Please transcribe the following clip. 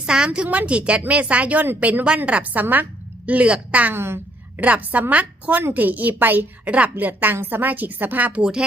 3 ถึงวันที่ 7 เมษายน เป็นวันรับสมัครเลือกตั้ง รับสมัครคนที่อีไปรับเลือกตั้งสมาชิกสภาผู้แท